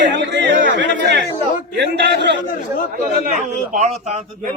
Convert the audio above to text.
ಎಂದಾದ್ರೂ ನಾವು ಬಹಳ ತಾಂತ್ರಿಕ.